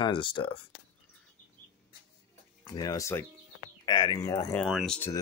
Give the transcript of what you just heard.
Kinds of stuff. You know, it's like adding more horns to